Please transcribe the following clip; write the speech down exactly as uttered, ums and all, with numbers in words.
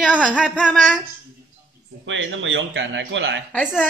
要很害怕吗？不会那么勇敢，来过来。还是？